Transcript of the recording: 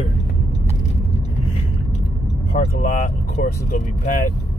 Parking lot, of course, is gonna be packed.